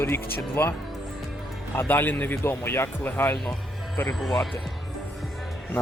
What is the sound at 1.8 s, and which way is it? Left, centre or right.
Speech, left.